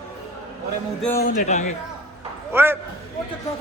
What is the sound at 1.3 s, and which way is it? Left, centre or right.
Speech, centre.